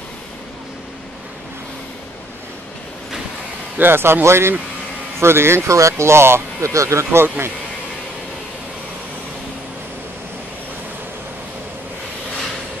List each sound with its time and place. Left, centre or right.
3.7 s speech: right
5.7 s speech: right
6.6 s speech: right